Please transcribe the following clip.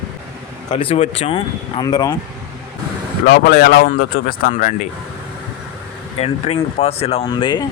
కలిసి వచ్చాం అందరం. లోపల ఎలా ఉందో చూపిస్తాను రండి. ఎంట్రింగ్ పాస్ ఇలా ఉంది.